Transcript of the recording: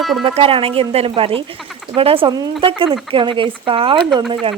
കുടുംബക്കാരാണെങ്കിൽ എന്തായാലും പറയും. ഇവിടെ സ്വന്തമൊക്കെ നിൽക്കുകയാണ് ഗൈസ്, പാവം തോന്നുന്നു.